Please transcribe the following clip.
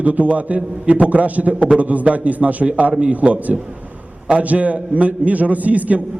Підготувати і покращити обороноздатність нашої армії і хлопців. Адже між російським